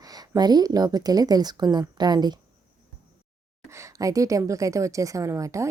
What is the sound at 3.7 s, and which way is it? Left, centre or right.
A woman's voice, right.